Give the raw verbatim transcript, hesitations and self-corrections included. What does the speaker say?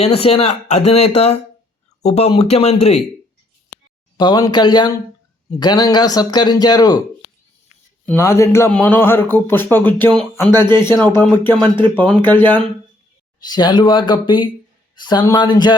జనసేన అధినేత, ఉప ముఖ్యమంత్రి పవన్ కళ్యాణ్ ఘనంగా సత్కరించారు. నాదెండ్ల మనోహర్కు పుష్పగుచ్చం అందజేసిన ఉప ముఖ్యమంత్రి పవన్ కళ్యాణ్ శాలువా కప్పి సన్మానించారు.